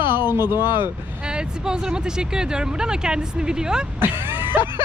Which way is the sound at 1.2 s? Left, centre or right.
Right.